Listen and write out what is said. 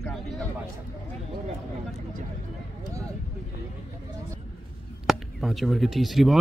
5 over की तीसरी ball.